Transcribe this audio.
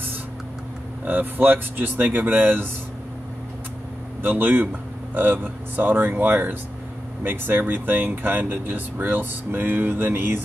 Flux, just think of it as the lube of soldering wires. Makes everything kind of just real smooth and easy.